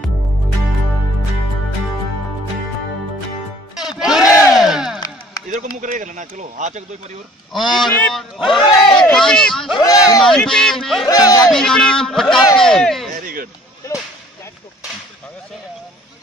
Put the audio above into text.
इधर को मुँह करके कर लेना, चलो हाथ चक दो एक बारी और। और खास डिमांड पे पंजाबी गाना पटाखे। Very good.